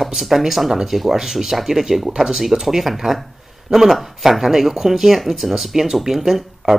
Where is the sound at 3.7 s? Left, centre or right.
Right.